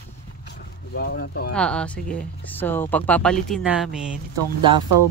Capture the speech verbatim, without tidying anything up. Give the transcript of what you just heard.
Baba ko na to ah. Oo, sige. So, pagpapalitin namin itong duffel.